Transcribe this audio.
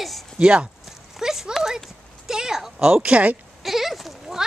Yeah. Push forward there. Okay. And it's